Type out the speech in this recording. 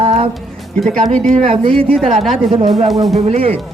บ กิจกรรมดีๆแบบนี้ที่ตลาดนัดติดถนนบางเมืองแฟมิลี่